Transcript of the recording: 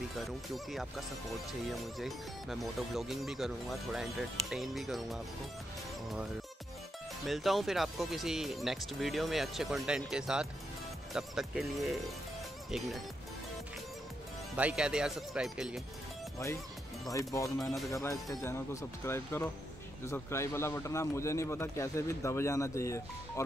भी करूं, क्योंकि आपका सपोर्ट चाहिए मुझे। मैं मोटो व्लॉगिंग भी करूंगा, थोड़ा एंटरटेन भी करूंगा आपको। और मिलता हूं फिर आपको किसी नेक्स्ट वीडियो में अच्छे कंटेंट के साथ। तब तक के लिए एक मिनट भाई कह दे यार सब्सक्राइब के लिए। भाई बहुत मेहनत कर रहा है, इसके चैनल को सब्सक्राइब करो। जो सब्सक्राइब वाला बटन है मुझे नहीं पता कैसे भी दब जाना चाहिए। और।